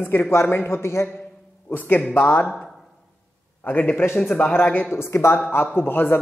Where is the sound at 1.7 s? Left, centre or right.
Left.